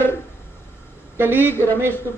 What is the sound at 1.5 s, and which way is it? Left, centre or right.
Speech, left.